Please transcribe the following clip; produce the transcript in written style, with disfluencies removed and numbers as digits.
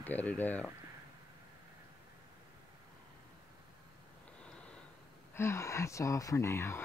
Gutted out. Well, that's all for now.